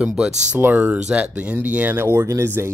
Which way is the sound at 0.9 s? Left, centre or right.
Centre.